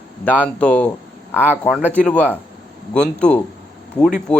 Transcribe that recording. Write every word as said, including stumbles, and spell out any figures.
దాంతో ఆ కొండ చిలువ గొంతు పూడిపో.